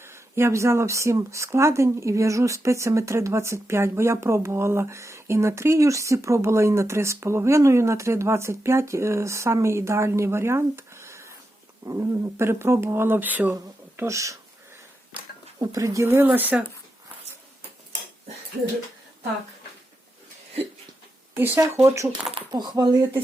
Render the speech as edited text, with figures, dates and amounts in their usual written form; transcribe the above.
Я взяла всім складень і в'яжу спицями 3,25, бо я пробувала і на тріюшці, пробувала і на 3,5, на 3,25. Самий ідеальний варіант. Перепробувала все. Тож, оприділилася. Так. І ще хочу похвалитися.